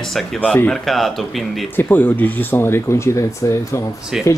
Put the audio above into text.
Chi va al mercato, quindi. Sì, poi oggi ci sono delle coincidenze, insomma,